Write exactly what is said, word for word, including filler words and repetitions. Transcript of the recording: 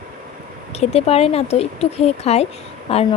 খেতে পারে না তো একটু খেয়ে খায় আর।